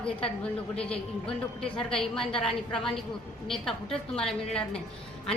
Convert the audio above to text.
घेतात बंडू कुटेचे. बंडू कुटेसारखा इमानदार आणि प्रामाणिक नेता कुठंच तुम्हाला मिळणार नाही. आणि.